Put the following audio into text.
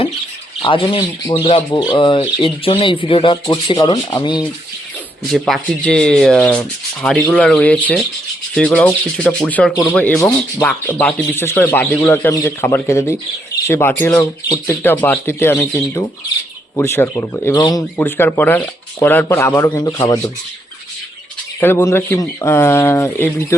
আজ আমি বন্ধুরা এর জন্য এই ভিডিওটা করছি, কারণ আমি যে পাখির যে হাঁড়িগুলো রয়েছে সেগুলোও কিছুটা পরিষ্কার করব এবং বাটি, বিশেষ করে বাটিগুলোকে আমি যে খাবার খেতে দিই সেই বাটিগুলো প্রত্যেকটা বাটিতে আমি কিন্তু পরিষ্কার করব এবং পরিষ্কার করার পর আবারও কিন্তু খাবার দেবো। তাহলে বন্ধুরা কি এই ভিডিও।